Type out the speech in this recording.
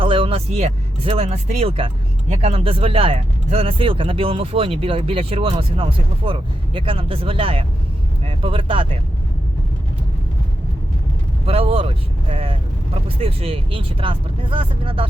Але у нас є зелена стрілка, яка нам дозволяє, зелена стрілка на білому фоні біля червоного сигналу світлофору, яка нам дозволяє повертати праворуч, пропустивши інші транспортні засоби, надавши.